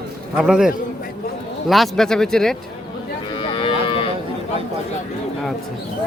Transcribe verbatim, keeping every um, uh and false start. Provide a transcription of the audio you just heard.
আপনাদের last বেচাবেচি rate? আচ্ছা।